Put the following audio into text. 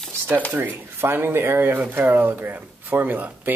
Step 3. Finding the area of a parallelogram. Formula.